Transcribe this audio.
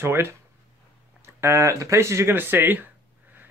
Sorted. The places you're going to see.